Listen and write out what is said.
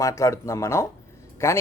మాట్లాడుతున్నాం మనం. కానీ.